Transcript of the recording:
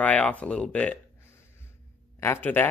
Dry off a little bit. After that,